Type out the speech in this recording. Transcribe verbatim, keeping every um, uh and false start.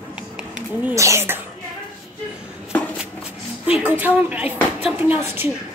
We need. Wait, go tell him I something else too.